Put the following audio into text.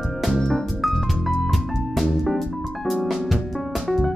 (no speech)